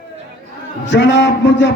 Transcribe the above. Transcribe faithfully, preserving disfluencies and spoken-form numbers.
জনাব।